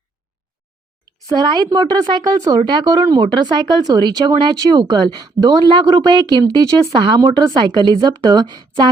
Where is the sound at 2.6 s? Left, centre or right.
Right.